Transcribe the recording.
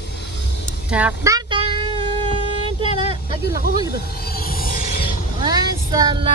ད་ཁྱོད་ལག་པ་ཧོ་ཡི་དོ། ཨ་ས་ལ།